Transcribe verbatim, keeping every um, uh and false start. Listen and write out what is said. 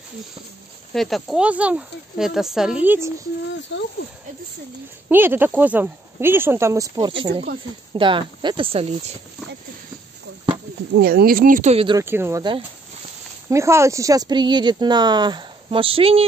Это козам, это солить. Это солить. Нет, это козам. Видишь, он там испорченный. Это да, это солить. Это Нет, не, не в то ведро кинула, да? Михалыч сейчас приедет на машине.